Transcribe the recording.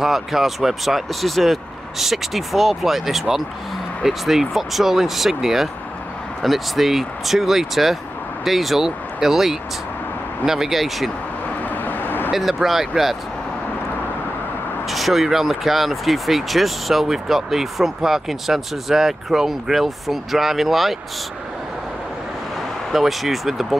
Heart Cars website. This is a 64 plate, this one. It's the Vauxhall Insignia and it's the 2 litre diesel Elite navigation in the bright red. To show you around the car and a few features. So we've got the front parking sensors there, chrome grille, front driving lights. No issues with the bumper.